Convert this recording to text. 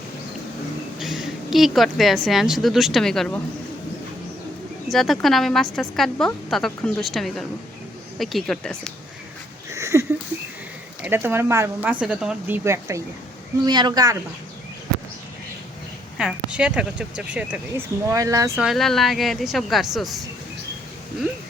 কি করতে আছে? এখন শুধু দুষ্টামি করব। যতক্ষণ আমি মাছ টাছ কাটবো ততক্ষণ দুষ্টামি করবো। ওই কি করতে আছে? এটা তোমার মারবো মাছ, এটা তোমার দিব একটা ইয়ে, তুমি আরো গারবা। হ্যাঁ, শুয়ে থাকো, চুপচাপ শুয়ে থাকো। ইস, ময়লা সয়লা লাগে সব গারছোস। হুম।